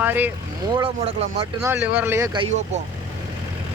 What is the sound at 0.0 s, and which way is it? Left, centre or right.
Speech, centre.